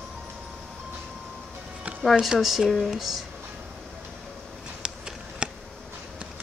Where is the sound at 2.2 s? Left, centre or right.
Centre.